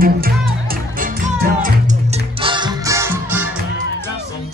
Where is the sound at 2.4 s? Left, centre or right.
Centre.